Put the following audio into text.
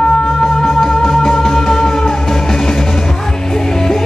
I can